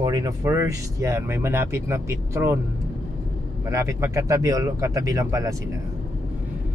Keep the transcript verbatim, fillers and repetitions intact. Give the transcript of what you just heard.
Foreign First, yan, may malapit na Petron. Malapit magkatabi o katabi lang pala sila.